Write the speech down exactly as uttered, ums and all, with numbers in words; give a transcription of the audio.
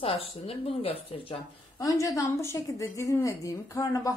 Haşlanır bunu göstereceğim. Önceden bu şekilde dilimlediğim karnabahar.